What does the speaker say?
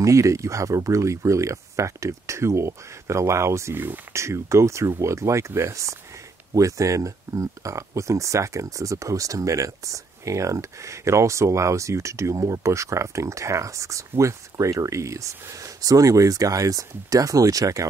Need it, you have a really, really effective tool that allows you to go through wood like this within seconds as opposed to minutes. And it also allows you to do more bushcrafting tasks with greater ease. So anyways, guys, definitely check out